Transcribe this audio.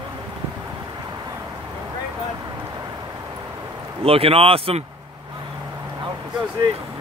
Looking awesome. Go Z.